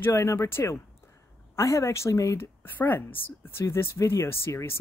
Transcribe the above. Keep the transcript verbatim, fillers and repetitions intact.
Joy number two. I have actually made friends through this video series.